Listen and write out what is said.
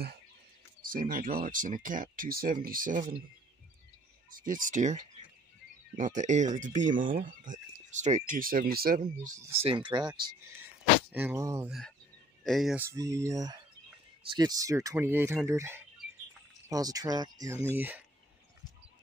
Same hydraulics in a Cat 277 skid steer. Not the A or the B model, but straight 277 uses the same tracks. And a lot of the ASV skid steer 2800 Positrack and the